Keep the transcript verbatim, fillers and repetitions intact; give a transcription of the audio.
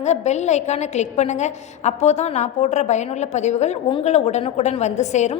Bell ஐக்கானை click பண்ணுங்கள். அப்போது தான் நான் போடுற பயனுள்ள பதிவுகள் உங்களை உடனுக்குடன் வந்து சேரும்.